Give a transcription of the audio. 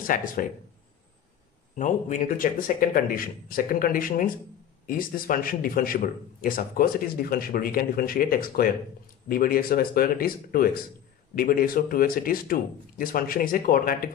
Satisfied. Now we need to check the second condition. Second condition means, is this function differentiable? Yes, of course it is differentiable. We can differentiate x square. D by dx of x square, it is 2x. D by dx of 2x, it is 2. This function is a quadratic.